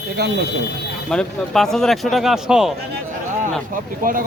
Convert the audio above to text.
5100। মানে 5100 টাকা শ না? সব কয়টা?